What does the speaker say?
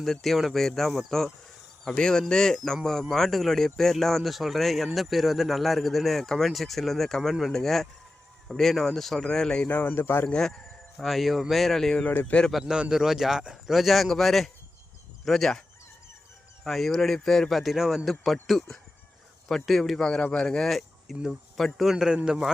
வந்து தீவன பயிர் தான் மொத்தம். அப்படியே வந்து நம்ம மாட்டுகளுடைய பேர்லாம் வந்து சொல்கிறேன். எந்த பேர் வந்து நல்லா இருக்குதுன்னு கமெண்ட் செக்ஷனில் வந்து கமெண்ட் பண்ணுங்கள். அப்படியே நான் வந்து சொல்கிறேன், லைனாக வந்து பாருங்கள். இவ மேயரால் இவளுடைய பேர் பார்த்தீங்கன்னா வந்து ரோஜா. ரோஜா அங்கே பாரு ரோஜா. இவளுடைய பேர் பார்த்தீங்கன்னா வந்து பட்டு. பட்டு எப்படி பார்க்குறா பாருங்கள். இந்த பட்டுன்ற இந்த.